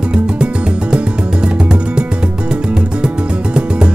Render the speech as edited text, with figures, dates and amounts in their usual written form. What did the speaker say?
(no speech)